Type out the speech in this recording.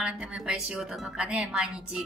でもやっぱり仕事とかで毎日。